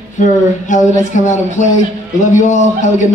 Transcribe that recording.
For having us come out and play. We love you all. Have a good night.